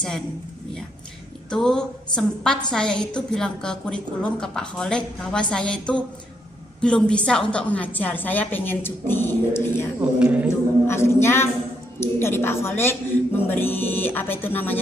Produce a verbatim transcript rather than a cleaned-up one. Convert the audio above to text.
Ya. Itu sempat saya itu bilang ke kurikulum, ke Pak Kholek, bahwa saya itu belum bisa untuk mengajar, saya pengen cuti gitu ya. Itu akhirnya dari Pak Kholek memberi apa itu namanya.